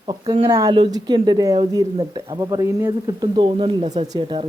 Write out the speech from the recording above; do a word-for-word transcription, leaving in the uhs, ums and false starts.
ഒക്കെ ഇങ്ങനെ ആലോചിക്കുന്നുണ്ട് രേവതി ഇരുന്നിട്ട്. അപ്പോൾ പറയും, ഇനി അത് കിട്ടും തോന്നുന്നില്ല സച്ചിയേട്ടാ.